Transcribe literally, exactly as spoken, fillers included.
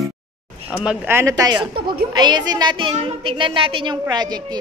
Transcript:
O, mag, ano tayo? Ayusin natin, tignan natin yung project.